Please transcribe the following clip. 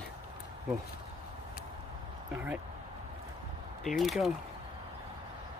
Whoa. All right. There you go.